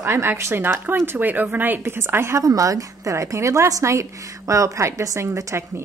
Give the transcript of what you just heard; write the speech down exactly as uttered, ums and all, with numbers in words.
I'm actually not going to wait overnight because I have a mug that I painted last night while practicing the technique.